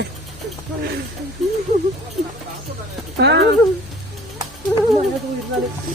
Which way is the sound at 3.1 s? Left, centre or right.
Right.